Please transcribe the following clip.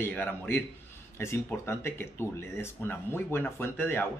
Llegar a morir. Es importante que tú le des una muy buena fuente de agua.